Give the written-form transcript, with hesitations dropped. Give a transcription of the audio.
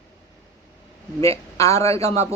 May aral ka.